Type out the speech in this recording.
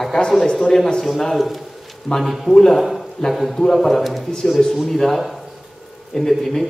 ¿Acaso la historia nacional manipula la cultura para beneficio de su unidad en detrimento